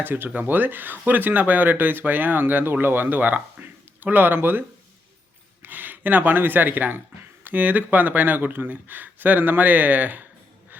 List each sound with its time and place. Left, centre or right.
0.0 s speech: right
5.6 s speech: right